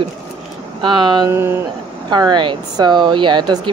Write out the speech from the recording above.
All right, so yeah, it does give